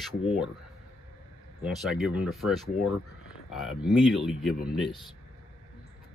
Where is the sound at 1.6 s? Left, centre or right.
Centre.